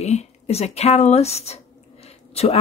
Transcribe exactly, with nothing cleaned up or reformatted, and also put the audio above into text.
Is a catalyst to.